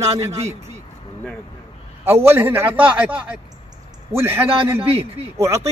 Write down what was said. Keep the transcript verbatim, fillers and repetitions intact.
البيك. نعم. اولهن عطائك والحنان البيك. وعطي.